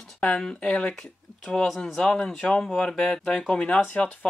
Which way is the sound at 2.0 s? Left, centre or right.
Centre.